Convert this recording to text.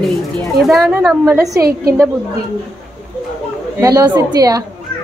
ഇതാണ് നമ്മുടെ ഷെയ്ക്കിന്റെ ബുദ്ധി. വെലോസിറ്റിയാ.